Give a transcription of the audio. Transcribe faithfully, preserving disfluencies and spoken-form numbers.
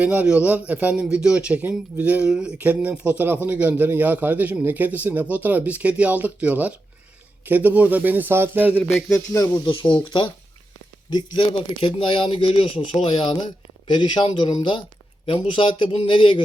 Beni arıyorlar. Efendim video çekin. Video, kedinin fotoğrafını gönderin. Ya kardeşim ne kedisi ne fotoğrafı. Biz kediyi aldık diyorlar. Kedi burada. Beni saatlerdir beklettiler burada soğukta. Diktiler, bakın kedinin ayağını görüyorsun, sol ayağını. Perişan durumda. Ben bu saatte bunu nereye götüreyim?